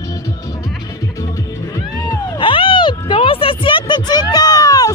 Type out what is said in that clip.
¡Ay! ¿Cómo se siente, chicas?